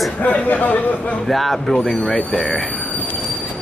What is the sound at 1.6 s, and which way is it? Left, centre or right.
Speech, left.